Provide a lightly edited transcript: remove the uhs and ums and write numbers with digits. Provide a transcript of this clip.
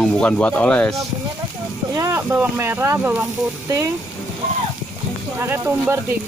Bukan buat oles. Ya, bawang merah, bawang putih. Pakai tumbar di.